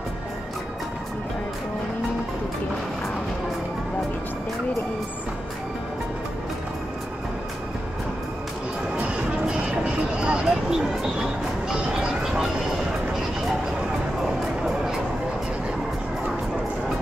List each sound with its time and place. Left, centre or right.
9.5 s music: right
10.4 s a sound: centre
11.7 s music: centre